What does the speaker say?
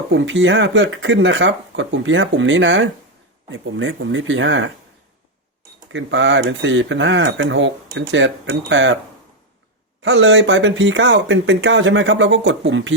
ปุ่ม P5 เพื่อขึ้นนะครับ กดปุ่ม P5 ปุ่มนี้นะ นี่ปุ่มนี้ปุ่มนี้ P5 ขึ้นไปเป็น 4 เป็น 5 เป็น 6 เป็น 7 เป็น 8 ถ้าเลยไปเป็น P9 เป็น 9 ใช่ไหมครับ เราก็กดปุ่ม P